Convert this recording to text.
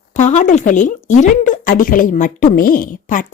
பாடல்களின் 2 அடிகளை மட்டுமே பார்த்து.